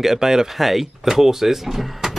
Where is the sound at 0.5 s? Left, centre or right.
Centre.